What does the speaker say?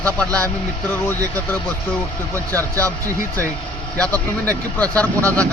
असा पडला, आम्ही मित्र रोज एकत्र बसतोय, उठतोय, पण चर्चा आमची हीच आहे की आता तुम्ही नक्की प्रचार कोणाचा?